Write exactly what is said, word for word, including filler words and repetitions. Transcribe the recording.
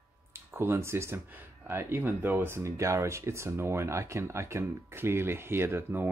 coolant system. Uh, even though it's in the garage, it's annoying. I can I can clearly hear that noise.